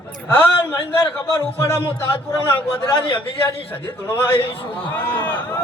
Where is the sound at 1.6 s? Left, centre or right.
Left.